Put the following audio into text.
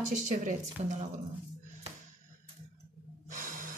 Faceți ce vreți până la urmă.